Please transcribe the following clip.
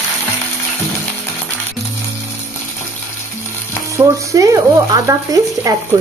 সর্ষে ও আদা paste add করে।